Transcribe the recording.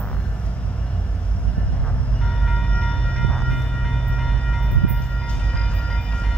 (no speech)